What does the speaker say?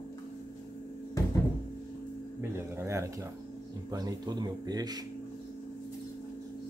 Beleza, galera, aqui ó, empanei todo o meu peixe.